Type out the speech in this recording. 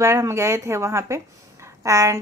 बार हम गए थे वहाँ पे। एंड।